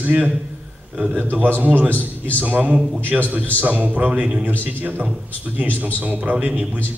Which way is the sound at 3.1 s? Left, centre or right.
Centre.